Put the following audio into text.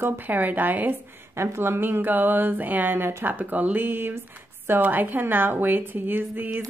Paradise and flamingos and tropical leaves. So I cannot wait to use these.